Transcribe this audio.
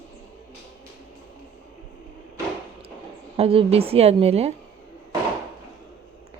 ಅದು ಬಿಸಿ ಆದಮೇಲೆ.